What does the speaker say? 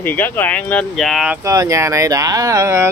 Thì rất là an ninh và có nhà này đã.